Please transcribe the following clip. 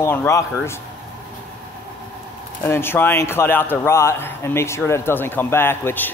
On rockers, and then try and cut out the rot and make sure that it doesn't come back, which